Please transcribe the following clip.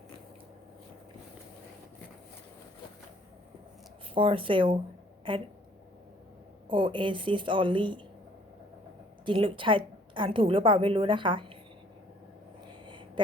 For sale at Oasis only จริงหรือใช่อ่านถูกหรือเปล่าไม่รู้นะคะ